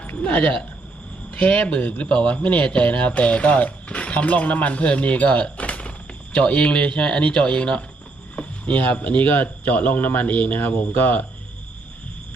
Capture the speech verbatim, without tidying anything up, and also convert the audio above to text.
น่าจะ แท้เบิกหรือเปล่าวะไม่แน่ใจนะครับ แต่ก็ทำร่องน้ำมันเพิ่มนี่ก็ เจาะเองเลยใช่ไหมอันนี้เจาะเองเนาะ นี่ครับ อันนี้ก็เจาะร่องน้ำมันเองนะครับ ผมก็